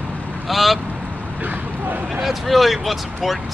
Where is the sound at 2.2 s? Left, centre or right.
Centre.